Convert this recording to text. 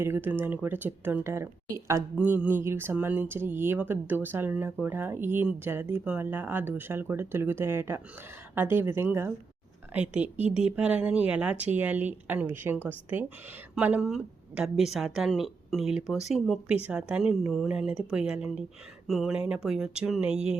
పెరుగుతుందని కూడా చెప్తుంటారు. ఈ అగ్ని నీరుకు సంబంధించిన ఏ ఒక దోషాలున్నా కూడా ఈ జలదీపం వల్ల ఆ దోషాలు కూడా తొలగుతాయట. అదేవిధంగా అయితే ఈ దీపారాధన ఎలా చేయాలి అనే విషయంకి వస్తే మనం 70% నీళ్ళు పోసి 30% నూనె అనేది పోయాలండి. నూనె అయినా పోయొచ్చు, నెయ్యి.